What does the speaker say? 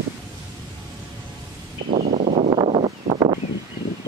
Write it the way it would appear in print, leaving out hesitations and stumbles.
(no speech)